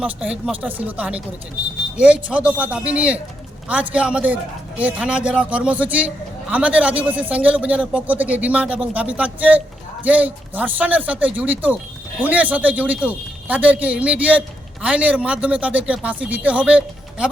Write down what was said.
Headmaster শ্লীলতাহানি করেছেন। এই 6 দফা দাবি নিয়ে আজকে আমাদের এই থানা ঘেরাও কর্মসূচি। আমাদের আদিবাসী সেঙ্গেল অভিযানের পক্ষ থেকে ডিমান্ড এবং দাবি থাকছে যে ধর্ষণের সাথে জড়িত, খুনের সাথে জড়িত তাদেরকে ইমিডিয়েট আইনের মাধ্যমে তাদেরকে ফাঁসি দিতে হবে।